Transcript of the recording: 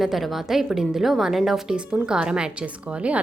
తర్వాత ఇప్పుడు ఇందులో 1.5 టీ స్పూన్ కారం యాడ్ చేసుకోవాలి.